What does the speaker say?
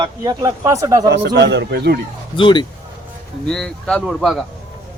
1,65,000 जोडी. 65,000 रुपये जोडी. जोडी. आणि कालवड बघा.